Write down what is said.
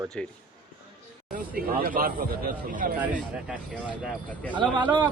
જઈ. હાલો હાલો.